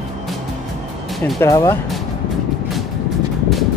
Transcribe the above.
Entraba.